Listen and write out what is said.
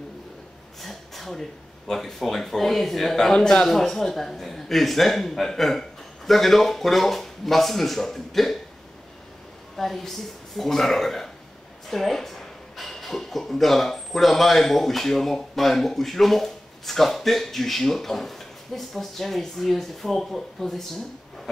倒れる。 Like you're falling forward. Yes, Yeah, balance. Unbalanced. そうだね。いいですね。はい。うん。だけど、これをまっすぐに座ってみて。 But you sit こうなるわけだよ。 straight. だから、これは前も後ろも前も後ろも使って重心を保ってる。 This posture is used for position.